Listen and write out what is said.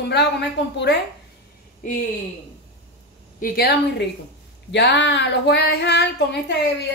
A comer con puré y queda muy rico. Ya los voy a dejar con este video.